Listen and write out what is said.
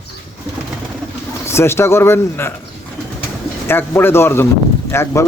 চেষ্টা করবেন এক পরে দেওয়ার জন্য, একভাবে।